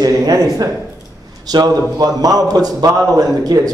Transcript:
Anything. So the mama puts the bottle in the kid's